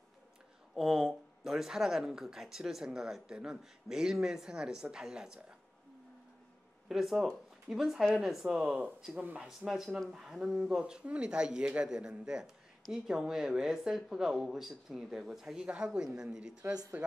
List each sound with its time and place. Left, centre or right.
0.7 s speech: centre
6.9 s speech: centre
9.1 s speech: right
9.7 s speech: centre
16.9 s speech: right